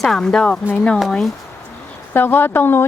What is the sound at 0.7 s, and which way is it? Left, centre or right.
Speech, left.